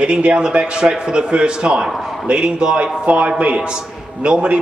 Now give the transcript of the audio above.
Heading down the back straight for the first time, leading by 5 metres. Normandy.